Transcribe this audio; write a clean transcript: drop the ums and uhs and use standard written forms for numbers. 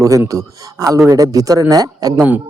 কিন্তু আলুর এটা ভিতরে নেয় একদম।